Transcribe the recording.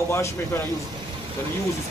Over Ashmit gonna use this.